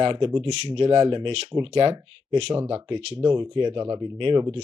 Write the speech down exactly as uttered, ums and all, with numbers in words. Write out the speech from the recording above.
Bu düşüncelerle meşgulken beş on dakika içinde uykuya dalabilmeyi ve bu